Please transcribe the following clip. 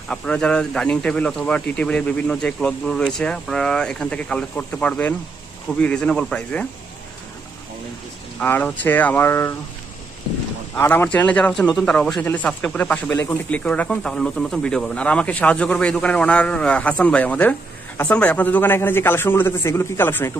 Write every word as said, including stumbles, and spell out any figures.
আপনারা যারা dining table অথবা টি টেবিলের বিভিন্ন যে ক্লথগুলো রয়েছে আপনারা এখান থেকে কালেক্ট করতে পারবেন খুবই রিজনেবল প্রাইসে। আর হচ্ছে আমার আর আমার চ্যানেলে যারা হচ্ছে নতুন তারা অবশ্যই চ্যানেলে সাবস্ক্রাইব করে পাশে বেল আইকনটি ক্লিক করে রাখুন, তাহলে নতুন নতুন ভিডিও পাবেন। আর আমাকে সাহায্য করবে এই দোকানের ওনার হাসান ভাই। আমাদের হাসান ভাই, আপনাদের দোকানে এখানে যে কালেকশনগুলো দেখতেছি এগুলো কি কালেকশন একটু?